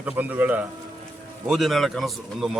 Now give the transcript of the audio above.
ಬಂಧುಗಳ ಬಹುದಿನಗಳ ಕನಸು ಒಂದು.